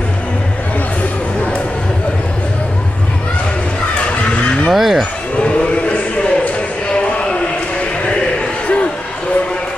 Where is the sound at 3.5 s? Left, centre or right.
Left.